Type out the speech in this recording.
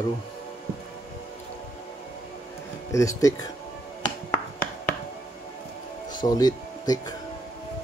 It is thick, solid, thick.